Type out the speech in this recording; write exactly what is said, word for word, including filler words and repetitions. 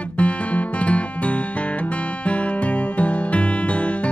(no speech)